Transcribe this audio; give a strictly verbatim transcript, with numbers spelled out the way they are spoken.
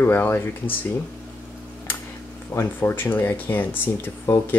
Well, as you can see. Unfortunately, I can't seem to focus.